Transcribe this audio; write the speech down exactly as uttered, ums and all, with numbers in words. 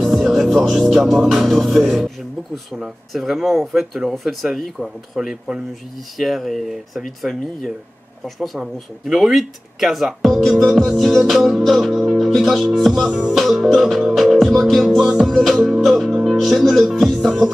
Serré fort jusqu'à m'en étouffer. J'aime beaucoup ce son-là. C'est vraiment en fait le reflet de sa vie, quoi, entre les problèmes judiciaires et sa vie de famille. Franchement, c'est un bon son. Numéro huit, Casa. Qui veut me tirer dans le dos, qui crache sur ma photo. Dis-moi qui me voit comme le loto. Chez nous le vice, ça prend.